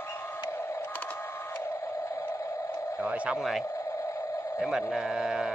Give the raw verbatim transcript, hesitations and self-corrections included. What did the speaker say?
Rồi xong rồi, để mình.